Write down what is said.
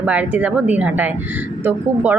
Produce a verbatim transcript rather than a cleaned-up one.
বাড়িতে যাব দিনহাটায়। তো খুব গরম।